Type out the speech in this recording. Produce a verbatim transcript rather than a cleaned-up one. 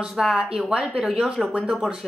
Os va igual, pero yo os lo cuento por si